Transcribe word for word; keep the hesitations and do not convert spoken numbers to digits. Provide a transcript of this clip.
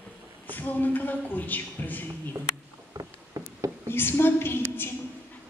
Словно колокольчик прозвенел. Не смотрите.